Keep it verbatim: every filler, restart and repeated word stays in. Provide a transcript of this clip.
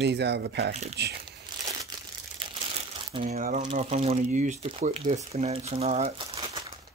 These out of the package. And I don't know if I'm gonna use the quick disconnects or not.